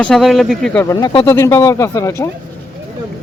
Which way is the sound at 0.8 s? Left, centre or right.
Centre.